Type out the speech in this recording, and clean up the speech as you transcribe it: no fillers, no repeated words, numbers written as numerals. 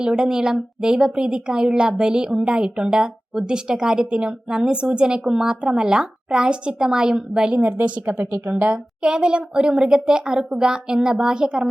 ഉടനീളം ദൈവപ്രീതിക്കായുള്ള ബലി ഉണ്ടായിട്ടുണ്ട്. ഉദ്ദിഷ്ടകാര്യത്തിനും നന്ദി സൂചനയ്ക്കും മാത്രമല്ല, പ്രായശ്ചിത്തമായും ബലി നിർദ്ദേശിക്കപ്പെട്ടിട്ടുണ്ട്. കേവലം ഒരു മൃഗത്തെ അറുക്കുക എന്ന ബാഹ്യകർമ്മ.